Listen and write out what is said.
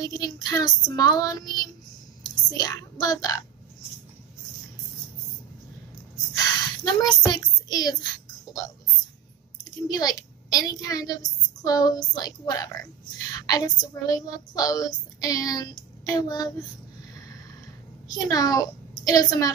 Getting kind of small on me. So yeah, love that. Number 6 is clothes. It can be like any kind of clothes, like whatever. I just really love clothes, and I love, you know, it doesn't matter.